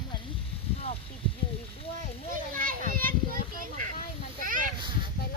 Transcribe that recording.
เหมือนหอกติดอยู่อีกด้วย เมื่อไดโนเสาร์กินเนื้อเข้ามาใกล้มันจะแกว่งหางไป